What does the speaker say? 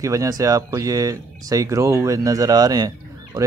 की वजह से आपको ये सही ग्रो हुए नज़र आ रहे हैं। और।